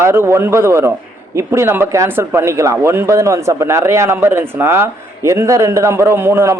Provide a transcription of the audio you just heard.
6 9 வரும். இப்படி நம்ம கேன்சல் பண்ணிக்கலாம். 9ன்னு வந்துச்சு. அப்போ நிறையா நம்பர் இருந்துச்சுன்னா எந்த ரெண்டு நம்பரோ மூணு நம்பர்.